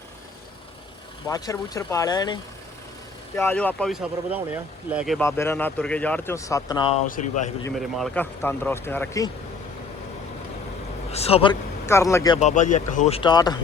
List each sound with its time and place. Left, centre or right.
1.3 s speech: centre
7.1 s speech: left
7.8 s speech: centre
11.1 s speech: left
11.9 s speech: centre
12.4 s speech: left